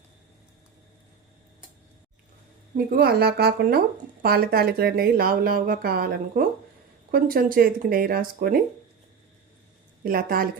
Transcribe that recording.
మీకు అలా కాకుండా పాల తాలికలు అనేవి లావు లావుగా కావాలనుకో కొంచెం చేతికి నెయ్యి రాసుకొని ఇలా తాలిక.